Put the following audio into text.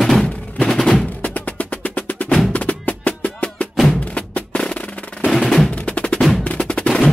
(no speech)